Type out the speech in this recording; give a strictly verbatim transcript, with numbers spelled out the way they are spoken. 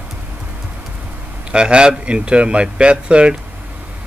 I have entered my password.